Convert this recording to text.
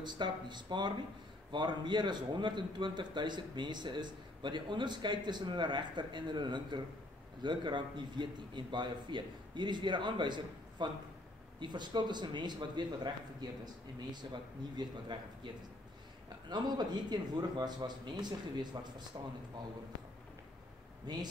Stad nie spaar nie, waarin meer as 120.000 mense is wat die onderskeid tussen hulle regter en hulle linkerhand nie weet nie, en baie vee. Hier is weer 'n aanwysing van die verskil tussen mense wat weet wat reg en verkeerd is en mense wat nie weet wat reg en verkeerd is nie. En almal wat hier teenwoordig was, was mense gewees wat verstaan het waaroor dit gaan. Mense